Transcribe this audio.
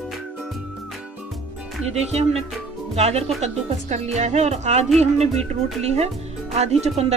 ये देखिए, हमने गाजर को कद्दूकस कर लिया है और आधी हमने बीटरूट ली है, आधी चुकंदर।